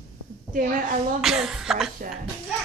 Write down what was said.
Damn it, I love your expression.